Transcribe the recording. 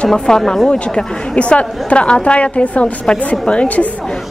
De uma forma lúdica, isso atrai a atenção dos participantes.